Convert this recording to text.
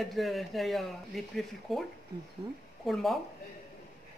هنايا les plis في ال col، col ماو.